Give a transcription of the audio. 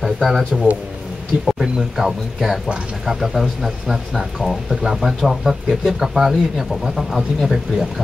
ภายใต้ราชวงศ์ที่เป็นเมืองเก่าเมืองแก่กว่านะครับแล้วก็ลักษณะของตึกรามบ้านช่องถ้าเปรียบเทียบกับปารีสเนี่ยผมว่าต้องเอาที่เนี่ยไปเปรียบครับ